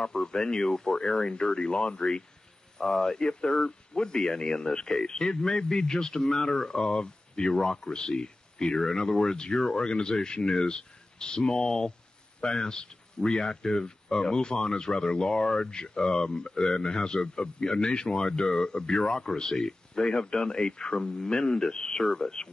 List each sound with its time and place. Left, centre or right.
0.0 s speech: left
2.8 s speech: centre